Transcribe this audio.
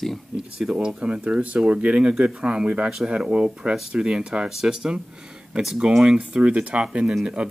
You can see the oil coming through. So we're getting a good prime. We've actually had oil pressed through the entire system. It's going through the top end of